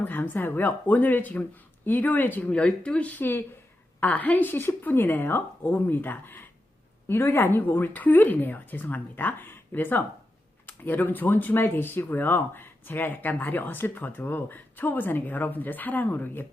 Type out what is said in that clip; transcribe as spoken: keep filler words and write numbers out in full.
감사하고요. 오늘 지금 일요일 지금 열두 시, 아, 한 시 십 분이네요. 오후입니다. 일요일이 아니고 오늘 토요일이네요. 죄송합니다. 그래서 여러분 좋은 주말 되시고요. 제가 약간 말이 어슬퍼도 초보자니까 여러분들의 사랑으로 예쁘.